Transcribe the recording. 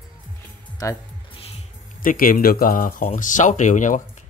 Đấy. Tiết kiệm được khoảng 6 triệu nha bác.